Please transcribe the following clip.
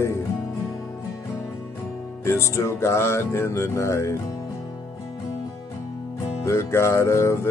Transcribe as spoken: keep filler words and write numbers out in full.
Is still God in the night, the God of the